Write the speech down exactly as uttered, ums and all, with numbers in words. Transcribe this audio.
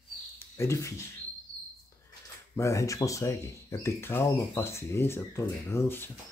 É difícil, mas a gente consegue. É ter calma, paciência, tolerância.